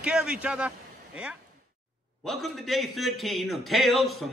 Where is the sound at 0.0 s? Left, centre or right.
Centre.